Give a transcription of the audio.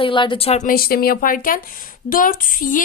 Sayılarda çarpma işlemi yaparken 4,